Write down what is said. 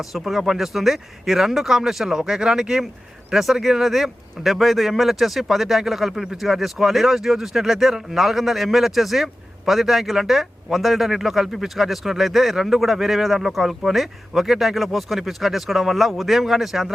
సూపర్గా పనిచేస్తుంది. ఈ రెండు కాంబినేషన్లో ఒక ఎకరానికి ట్రెసర్ గ్రీన్ అనేది 75 ml వచ్చేసి 10 ట్యాంకులు కలిపి పిచికారి చేసుకోవాలి. ఈరోజు డియో చూసినట్లయితే 400 ml వచ్చేసి 10 ట్యాంకులు అంటే 100 లీటర్ నీటిలో కలిపి పిచికారి చేసుకున్నట్లయితే రెండు కూడా వేరే వేరే దాంట్లో కలుపుకొని ఒకే ట్యాంకులో పోసుకొని పిచికారి చేసుకోవడం వల్ల ఉదయం కానీ సాయంత్రం.